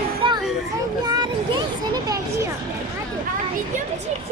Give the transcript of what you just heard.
Sen yarın gel, seni bekliyorum. Hadi. Video mu çekiyorsun?